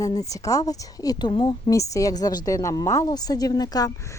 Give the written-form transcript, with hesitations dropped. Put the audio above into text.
Не цікавить, і тому місця, як завжди, нам мало садівникам.